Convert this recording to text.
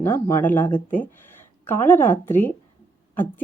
ಮಾಡಲಾಗುತ್ತೆ. ಕಾಳರಾತ್ರಿ.